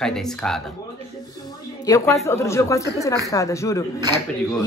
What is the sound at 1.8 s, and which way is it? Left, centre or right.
Speech, centre.